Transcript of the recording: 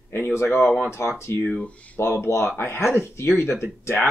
And he was like, oh, I want to talk to you, blah, blah, blah. I had a theory that the dad